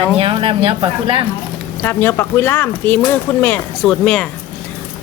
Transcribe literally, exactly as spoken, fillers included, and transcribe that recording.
เหนียวลำเหนียวปลาคุล่าม ลาบเหนียวปักกุยล่ามฝีมือคุณแม่ สูตรแม่